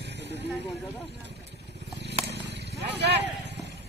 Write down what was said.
कौन सा था?